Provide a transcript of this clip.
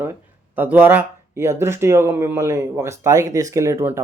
తద్వారా ఈ అదృష్ట యోగం మిమ్మల్ని ఒక స్థాయికి తీసుకెళ్లేటువంటి.